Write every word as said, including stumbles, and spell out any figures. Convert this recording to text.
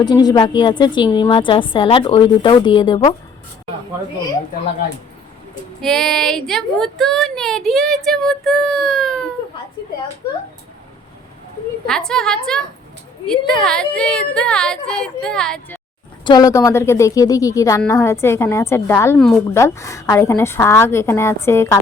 জিনিস বাকি আছে, চিংড়ি মাছ আর স্যালাড, ওই দুটাও দিয়ে দেবো। এই যে ভুতু রেডি হয়েছে ভুতু। হাঁচো হাঁচো, ইতো হাঁচো ইতো হাঁচো ইতো হাঁচো। চলো তোমাদেরকে দেখিয়ে দিই কী কী রান্না হয়েছে। এখানে আছে ডাল, মুগ ডাল, আর এখানে শাক, এখানে আছে।